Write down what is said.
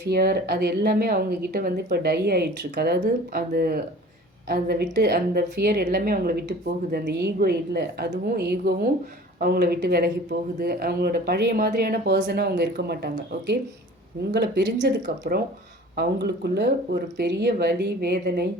Fear அது எல்லாமே அவங்கக்கிட்ட வந்து இப்போ டை ஆகிட்டுருக்கு. அதாவது அதை விட்டு அந்த ஃபியர் எல்லாமே அவங்கள விட்டு போகுது. அந்த ஈகோ இல்லை, அதுவும் ஈகோவும் அவங்கள விட்டு விலகி போகுது. அவங்களோட பழைய மாதிரியான பர்சனாக அவங்க இருக்க மாட்டாங்க. ஓகே, உங்களை பிரிஞ்சதுக்கப்புறம் அவங்களுக்குள்ள ஒரு பெரிய வலி, வேதனை.